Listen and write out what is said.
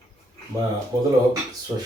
ಮೊದಲು.